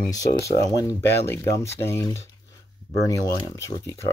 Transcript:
Sosa, one badly gum-stained Bernie Williams rookie card.